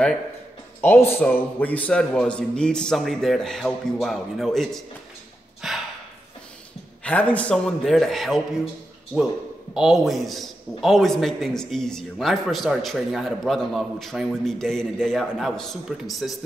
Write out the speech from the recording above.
Right? Also, what you said was you need somebody there to help you out. You know, it's having someone there to help you will always, always make things easier. When I first started training, I had a brother-in-law who would train with me day in and day out, and I was super consistent.